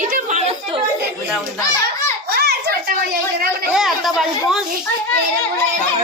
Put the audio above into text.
এটা মারাত্মক। একটা বাড়ি পৌঁছ।